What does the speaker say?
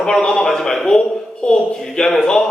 바로 넘어가지 말고 호흡 길게 하면서.